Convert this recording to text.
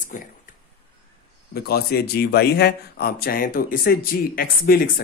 Square root, because ये जी Y है, आप चाहें तो इसे जी एक्स भी लिख सकते।